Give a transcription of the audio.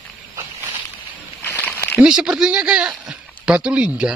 Ini sepertinya kayak batu lingga.